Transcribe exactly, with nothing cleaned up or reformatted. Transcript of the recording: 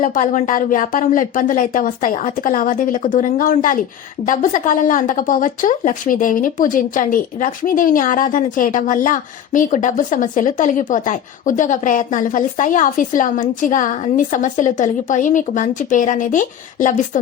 పాల్గొంటారు. వ్యాపారంలో ఇబ్బందులు అయితే వస్తాయి. ఆర్థిక లావాదేవీలకు దూరంగా ఉండాలి. డబ్బు సకాలంలో అందకపోవచ్చు. లక్ష్మీదేవిని పూజించండి. లక్ష్మీదేవిని ఆరాధన చేయటం వల్ల మీకు డబ్బు సమస్యలు తొలగిపోతాయి. ఉద్యోగ ప్రయత్నాలు ఫలిస్తాయి. ఆఫీసులో మంచిగా అన్ని సమస్యలు తొలగిపోయి మీకు మంచి పేరు అనేది లభిస్తుంది.